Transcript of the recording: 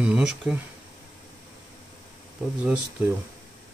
Немножко подзастыл.